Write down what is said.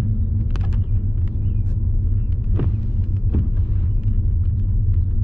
(no speech)